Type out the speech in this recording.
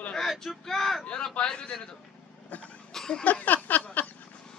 चुप कर यार, अंपायर को देने दो।